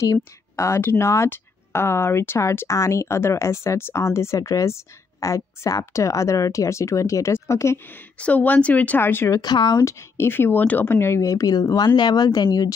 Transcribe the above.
Do not recharge any other assets on this address except other TRC20 address. Okay, so once you recharge your account, if you want to open your VIP 1 level, then you